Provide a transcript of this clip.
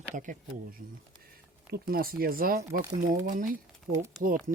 Так, як положено. Тут у нас є завакумований плотний.